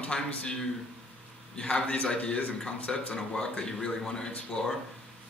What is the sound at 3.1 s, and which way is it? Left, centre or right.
Speech, centre.